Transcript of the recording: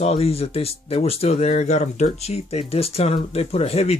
Saw these that they were still there. Got them dirt cheap. They discounted. They put a heavy